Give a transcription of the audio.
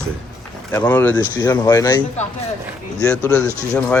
এখনো রেজিস্ট্রেশন হয় নাই, যেহেতু রেজিস্ট্রেশন হয়।